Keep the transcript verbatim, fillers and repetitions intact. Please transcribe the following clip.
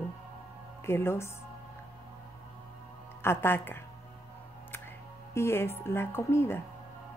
Que los ataca y es la comida.